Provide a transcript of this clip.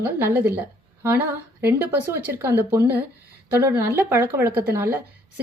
நல்லதில்லை. ஆனா 2 பசு வச்சிருக்க அந்த பொண்ணு தன்னோட நல்ல பழக்க வழக்கத்தினால.